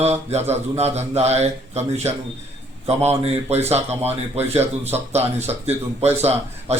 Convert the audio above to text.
ज्याचा जुना धंदा आहे कमिशन कमावणे, पैसा कमावणे, पैशातून सत्ता आणि सत्तेतून पैसा.